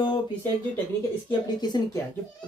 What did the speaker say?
PCI जो technique है इसकी एप्लीकेशन क्या है, जो।